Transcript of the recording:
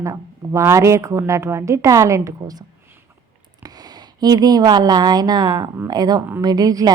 భార్యకు ఉన్నటువంటి టాలెంట్ కోసం. ఇది వాళ్ళ ఆయన ఏదో మిడిల్ క్లాస్.